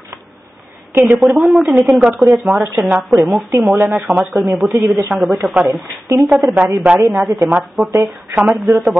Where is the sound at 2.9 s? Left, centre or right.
Right.